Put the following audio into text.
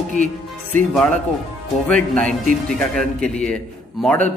की सिंहवाड़ा को कोविड-19 टीकाकरण के लिए मॉडल।